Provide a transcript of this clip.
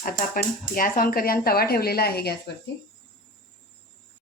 आता आपण gas on करूया आणि तवा ठेवलेला आहे गॅसवरती.